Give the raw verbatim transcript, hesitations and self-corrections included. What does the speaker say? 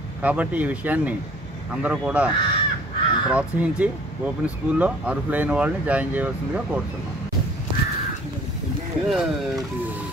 కాబట్టి ఈ విషయాన్ని అందరూ కూడా ప్రోత్సహించి ఓపెన్ స్కూల్లో అర్హులైన వాళ్ళని జాయిన్ చేయవలసిందిగా కోరుతున్నాం.